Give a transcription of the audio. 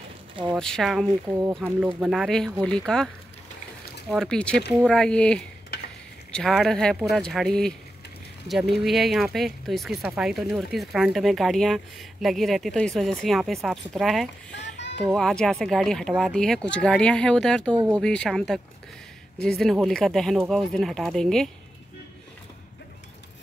और शाम को हम लोग मना रहे हैं होली का। और पीछे पूरा ये झाड़ है, पूरा झाड़ी जमी हुई है यहाँ पे, तो इसकी सफाई तो नहीं हो रही। फ्रंट में गाड़ियाँ लगी रहती तो इस वजह से यहाँ पे साफ़ सुथरा है। तो आज यहाँ से गाड़ी हटवा दी है, कुछ गाड़ियाँ हैं उधर, तो वो भी शाम तक जिस दिन होली का दहन होगा उस दिन हटा देंगे।